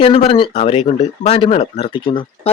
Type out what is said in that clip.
എന്ന് പറഞ്ഞ് അവരെ കൊണ്ട് ബാൻഡ് മേളം നിർത്തിക്കുന്നു.